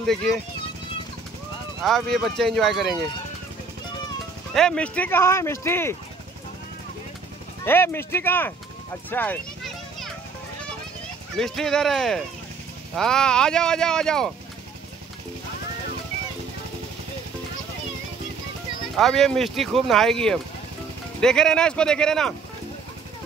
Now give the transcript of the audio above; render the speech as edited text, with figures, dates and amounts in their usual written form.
देखिए अब ये बच्चे एंजॉय करेंगे। ए मिष्टी कहाँ है? मिष्टी, ए मिष्टी कहाँ है? अच्छा है, मिष्टी इधर है। हाँ आ जाओ आ जाओ आ जाओ। अब ये मिष्टी खूब नहाएगी। अब देखे रहना इसको, देखे रहना।